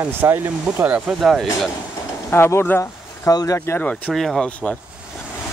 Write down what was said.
Yani sahilin bu tarafı daha güzel. Ha, burada kalacak yer var. Tree house var.